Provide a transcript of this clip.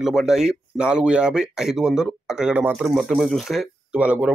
పడ్డాయి. 450, 500 అక్కడ మాత్రం. మొత్తం మీద చూస్తే ఇవాళ.